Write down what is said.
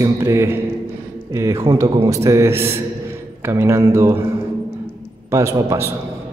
Siempre junto con ustedes, caminando paso a paso.